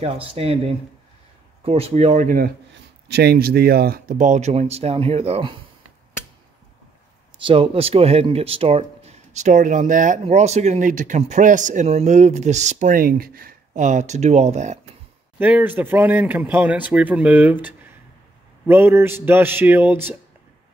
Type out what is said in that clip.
Outstanding. Of course, we are going to change the ball joints down here though. So let's go ahead and get started on that. And we're also going to need to compress and remove the spring to do all that. There's the front end components we've removed. Rotors, dust shields,